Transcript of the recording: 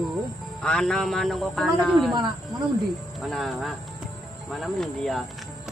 Ana mana kok kanan. Mana di mana? Mana mendi? Mana? Mana mendi ya?